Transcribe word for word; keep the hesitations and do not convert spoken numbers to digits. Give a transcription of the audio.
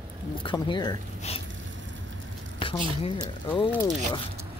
Come here. Come here. Oh.